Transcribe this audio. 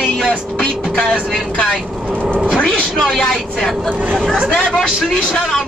Jaz pit, kaj jaz vem kaj. Frišno jajce. Zdaj boš slišala.